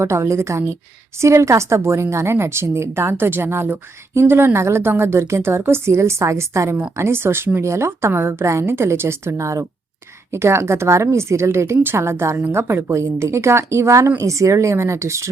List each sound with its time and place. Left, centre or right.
0.0 s a woman's voice: right